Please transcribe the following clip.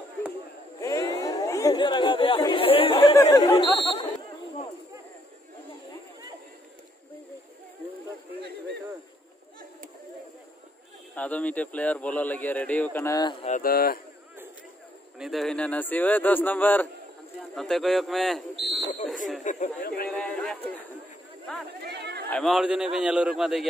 ᱟᱫᱚ ᱢᱤᱫᱴᱮᱡ ᱯᱞᱮᱭᱟᱨ ᱵᱚᱞᱚ ᱞᱟᱹᱜᱤᱫ ᱨᱮᱰᱤ ᱠᱟᱱᱟ। ᱟᱫᱚ उनी दो हुइना नसीब 10 नंबर नते कोयक में आयमा हर जने पे ñel रुक मा।